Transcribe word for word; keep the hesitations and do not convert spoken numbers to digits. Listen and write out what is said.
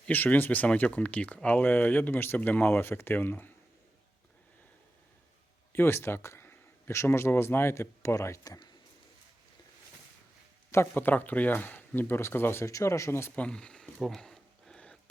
І щоб він собі самотьоком тік. Але я думаю, що це буде мало ефективно. І ось так. Якщо, можливо, знаєте, порадьте. Так, по трактору я ніби розказав все вчора, що у нас по, по,